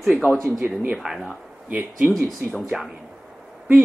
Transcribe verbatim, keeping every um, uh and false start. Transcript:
最高境界的涅槃呢，也仅仅是一种假名，并。